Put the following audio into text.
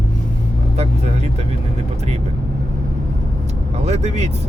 А так взагалі-то він і не потрібен. Але дивіться.